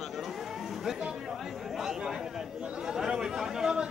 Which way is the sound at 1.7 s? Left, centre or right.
Centre.